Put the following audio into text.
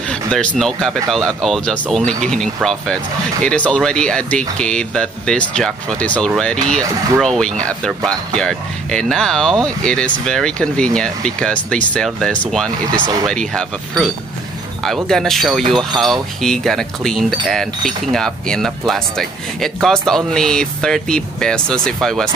There's no capital at all, just only gaining profits. It is already a decade that this jackfruit is already growing at their backyard. And now it is very convenient because they sell this one, it is already have a fruit. I will gonna show you how he gonna clean and picking up in a plastic. It cost only 30 pesos if I was